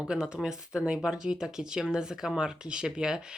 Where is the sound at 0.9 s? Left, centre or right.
Centre.